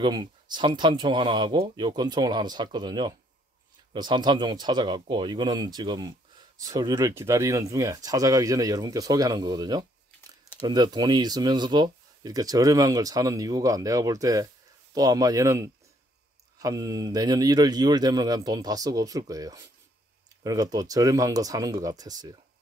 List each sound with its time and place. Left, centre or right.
0.0 s speech: centre